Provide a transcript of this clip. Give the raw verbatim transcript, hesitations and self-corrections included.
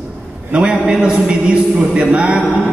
Não é apenas um ministro ordenado.